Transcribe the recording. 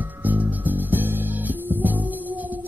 (no speech)